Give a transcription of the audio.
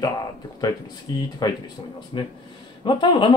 だって答えてる、好きって書いてる人もいますね。まあ多分。